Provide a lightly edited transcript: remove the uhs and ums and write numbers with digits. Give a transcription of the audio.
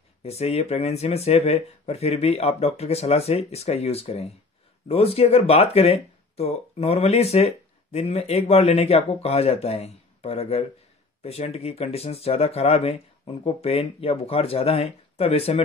वैसे ये प्रेगनेंसी में सेफ है, पर फिर भी आप डॉक्टर के सलाह से इसका यूज़ करें। डोज की अगर बात करें तो नॉर्मली इसे दिन में एक बार लेने की आपको कहा जाता है, पर अगर पेशेंट की कंडीशंस ज़्यादा ख़राब हैं, उनको पेन या बुखार ज़्यादा है, तब ऐसे में।